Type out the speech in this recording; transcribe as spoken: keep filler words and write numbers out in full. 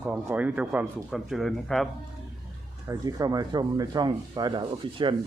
ของขอให้มีแต่ความสุขความเจริญนะครับ ใครที่เข้ามาชมในช่องปลาดาบ Official.